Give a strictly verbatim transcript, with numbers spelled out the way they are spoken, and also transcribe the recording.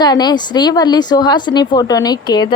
కానీ శ్రీవల్లి సుహాసిని ఫోటోని కేదార్.